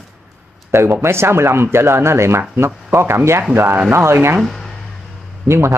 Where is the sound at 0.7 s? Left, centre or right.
Right.